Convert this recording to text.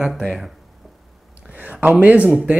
a Terra. Ao mesmo tempo,